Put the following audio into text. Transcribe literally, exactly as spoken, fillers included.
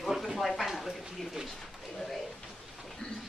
Real quick while I find that Wikipedia page. Wait, wait, wait.